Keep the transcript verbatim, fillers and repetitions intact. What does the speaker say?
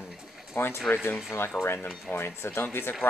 going to resume from like a random point, so don't be surprised.